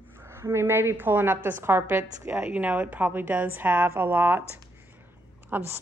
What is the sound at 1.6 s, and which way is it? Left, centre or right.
A woman's voice, centre.